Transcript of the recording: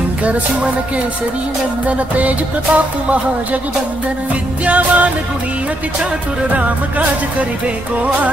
कर सुवन केसरी नंदन तेज प्रताप महाजगबंदन। विद्यावान गुणी अति चातुर राम काज करिबे को।